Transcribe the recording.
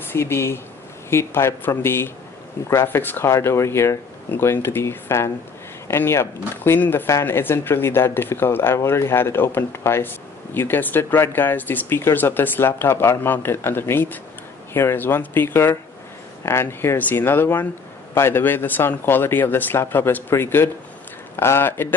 See the heat pipe from the graphics card over here going to the fan. And yeah, cleaning the fan isn't really that difficult. I've already had it open twice. You guessed it right guys, the speakers of this laptop are mounted underneath. Here is one speaker and here's the another one. By the way, the sound quality of this laptop is pretty good. It